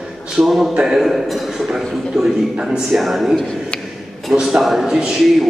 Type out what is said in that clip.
Sono per soprattutto gli anziani nostalgici.